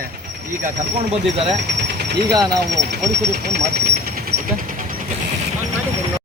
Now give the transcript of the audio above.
ಈಗ ಕರ್ಕೊಂಡು ಬಂದಿದ್ದಾರೆ. ಈಗ ನಾವು ಪೊಲೀಸರಿಗೆ ಫೋನ್ ಮಾಡ್ತೀವಿ. ಓಕೆ.